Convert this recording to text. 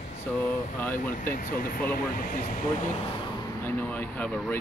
So I want to thank all the followers of this project. I know I have already.